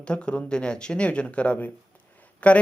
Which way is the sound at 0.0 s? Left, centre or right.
Centre.